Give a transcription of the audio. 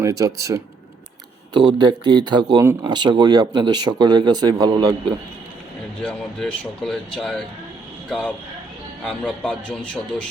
যাচ্ছে। তো দেখতেই থাকুন, আশা করি আপনাদের সকলের কাছেই ভালো লাগবে। এই যে আমাদের সকালের চায়ের কাপ, আমরা পাঁচজন সদস্য।